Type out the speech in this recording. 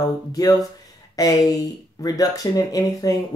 Give a reduction in anything.